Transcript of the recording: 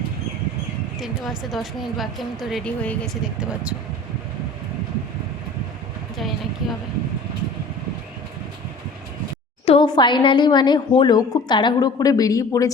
3টে বাজতে 10 মিনিট বাকি, আমি তো রেডি হয়ে গেছি, দেখতে পাচ্ছ। জানি না কী হবে। তো ফাইনালি মানে হলো, খুব তাড়াহুড়ো করে বেরিয়ে পড়েছি।